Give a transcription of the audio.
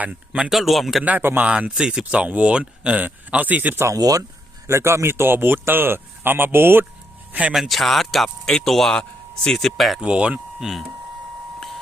มันก็รวมกันได้ประมาณ 42 โวลต์ เออ เอา 42 โวลต์ แล้วก็มีตัว booster เอามา boost ให้มันชาร์จกับไอตัว 48 โวลต์